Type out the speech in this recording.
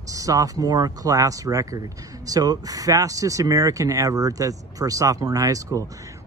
Sophomore class record. So fastest American ever for a sophomore in high school.